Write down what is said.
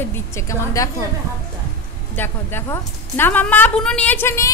দিচ্ছে কেমন দেখো দেখো দেখো। না মাম্মা, বুনু নিয়েছে নি।